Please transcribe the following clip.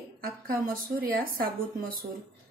अख्खा मसूर या साबुत मसूर।